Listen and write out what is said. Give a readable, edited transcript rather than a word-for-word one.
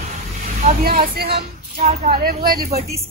अब यहाँ से हम जहाँ जा रहे हैं वो है लिबर्टी।